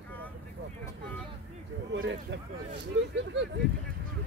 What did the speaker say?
Corect acolo.